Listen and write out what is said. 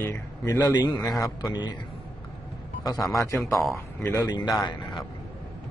Mirror Link นะครับ ตัวนี้ ก็สามารถเชื่อมต่อ Mirror Link ได้นะครับ